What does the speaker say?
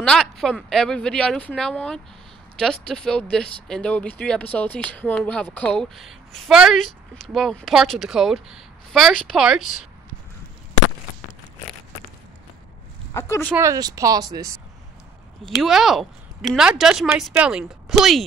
Not from every video I do from now on, just to fill this, and there will be 3 episodes. Each one will have a code. First, well, parts of the code. First parts. I could have sworn I just paused this. UL. Do not judge my spelling, please.